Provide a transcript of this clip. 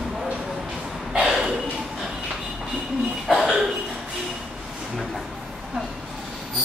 မၼ်းၶႃႈ။